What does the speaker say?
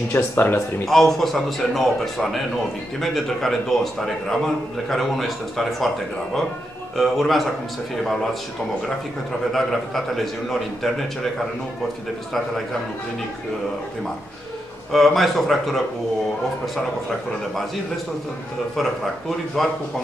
În ce stare le-ați primit? Au fost aduse 9 persoane, 9 victime, dintre care 2 în stare gravă, dintre care unul este în stare foarte gravă. Urmează acum să fie evaluați și tomografic pentru a vedea gravitatea leziunilor interne, cele care nu pot fi depistate la examenul clinic primar. Mai este o fractură cu o persoană cu o fractură de bazin, restul sunt fără fracturi, doar cu